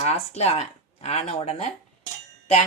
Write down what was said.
லாஸ்ட்டில் ஆன உடனே.